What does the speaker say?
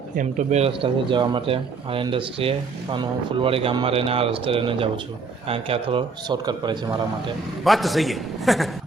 એમ તો બે રસ્તા છે જવા માટે મારી ઇન્ડસ્ટ્રીએ, પણ હું ફુલવાડી ગામમાં રહીને આ રસ્તે રહીને જાઉં છું, કારણ કે આ થોડો શોર્ટકટ પડે છે મારા માટે. बात तो सही है।